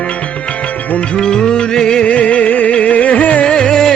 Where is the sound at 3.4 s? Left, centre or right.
Left.